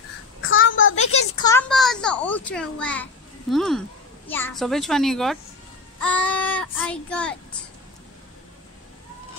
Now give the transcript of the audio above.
Combo, because combo is the ultra wet. Yeah. So which one you got? I got.